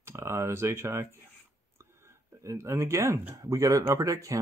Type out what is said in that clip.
Zajac. And again, we got an Upper Deck